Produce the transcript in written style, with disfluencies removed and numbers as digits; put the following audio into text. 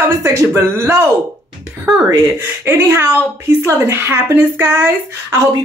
Comment section below. Period. Anyhow, peace, love, and happiness, guys. I hope you